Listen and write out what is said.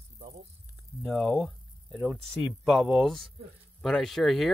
See bubbles? No, I don't see bubbles, but I sure hear.